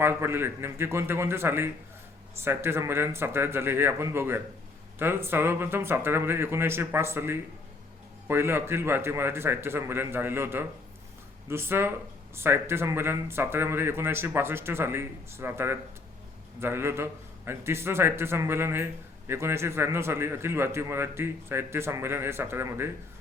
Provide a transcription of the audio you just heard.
पार पडलेले आहेत. नेमके कोणते कोणते साली साहित्य संमेलन साताऱ्यात झाले हे आपण बघूयात. तर सर्वप्रथम साताऱ्यामध्ये 1905 साली पहिलं अखिल भारतीय मराठी साहित्य संमेलन झालेलं होतं. दुसरं साहित्य संमेलन साताऱ्यामध्ये 1962 साली साताऱ्यात झालेलं होतं आणि तिसरं साहित्य संमेलन हे 1993 साली अखिल भारतीय मराठी साहित्य संमेलन हे साताऱ्यामध्ये.